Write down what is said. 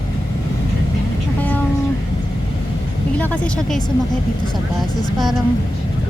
Kaya bigla kasi siya, guys, sumakay dito sa bus. Tapos parang